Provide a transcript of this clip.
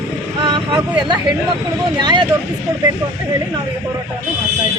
ಹಾಗೂ ಎಲ್ಲ ಹೆಣ್ಮಕ್ಳಿಗೂ ನ್ಯಾಯ ದೊರಕಿಸ್ಕೊಡ್ಬೇಕು ಅಂತ ಹೇಳಿ ನಾವು ಈ ಹೋರಾಟವನ್ನು ಮಾಡ್ತಾ ಇದ್ದೀವಿ.